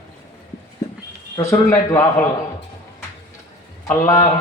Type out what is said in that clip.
রাসূলুল্লাহ দোয়া করলা, আল্লাহ।